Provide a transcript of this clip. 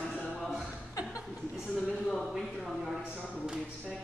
I said, well, it's in the middle of winter on the Arctic Circle, what do you expect?